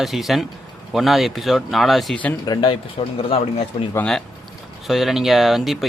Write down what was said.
Season 1வது episode, 4வது season 2வது எபிசோடுங்கிறத அப்படி மேட்ச் பண்ணியிருப்பாங்க. ஸோ இதில் நீங்கள் வந்து இப்போ